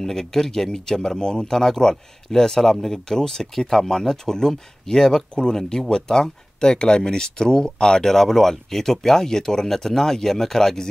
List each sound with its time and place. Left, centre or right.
0.0 s speech: centre
8.1 s speech: centre